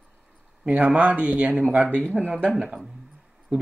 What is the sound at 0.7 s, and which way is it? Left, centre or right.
Speech, right.